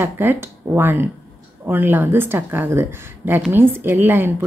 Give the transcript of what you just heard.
Stuck at 1, ஒன்னில் வந்து stuck ஆகுது. That means எல்லா இன்புட்.